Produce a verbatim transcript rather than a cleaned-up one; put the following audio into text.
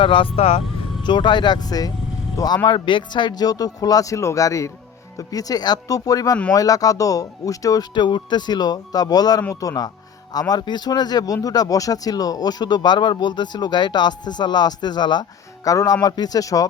রাস্তা চোটাই রাখছে। তো আমার ব্যাক সাইড যেহেতু খোলা ছিল গাড়ির, তো পিছে এত পরিমাণ ময়লা কাদো উষ্টে উষ্টে উঠতেছিল তা বলার মতো না। আমার পিছনে যে বন্ধুটা বসা ছিল ও শুধু বারবার বলতেছিল গাড়িটা আস্তে চালা, আস্তে চালা, কারণ আমার পিছে সব।